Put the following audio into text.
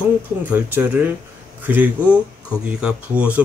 통풍 결절을 그리고 거기가 부어서.